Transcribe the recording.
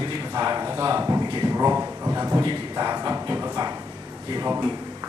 ที่ประธานแล้วก็ผู้มีเกียรติเคารพรวมทั้งผู้ที่ติดตามรับชมรับฟังที่เคารพ